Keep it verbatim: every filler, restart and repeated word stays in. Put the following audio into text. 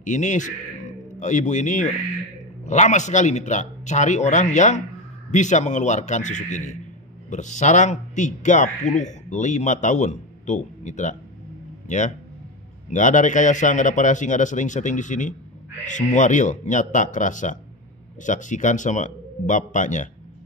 Ini ibu ini lama sekali mitra cari orang yang bisa mengeluarkan susuk ini. Bersarang tiga puluh lima tahun tuh mitra. Ya. Nggak ada rekayasa, nggak ada variasi, nggak ada setting-setting di sini. Semua real, nyata, kerasa. Saksikan sama bapaknya.